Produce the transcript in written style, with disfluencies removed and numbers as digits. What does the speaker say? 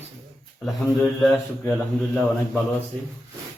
আলহামদুলিল্লাহ, শুক্রিয়া, আলহামদুলিল্লাহ অনেক ভালো আছি।